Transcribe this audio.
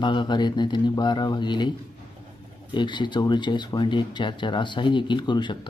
भागाकार येत नाही त्यांनी 12 भागिले 144.144 असाही देखील करू शकता.